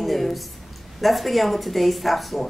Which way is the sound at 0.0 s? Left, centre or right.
Centre.